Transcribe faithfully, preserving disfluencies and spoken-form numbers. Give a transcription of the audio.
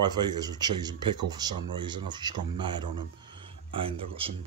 Ryvitas with cheese and pickle for some reason. I've just gone mad on them. And I've got some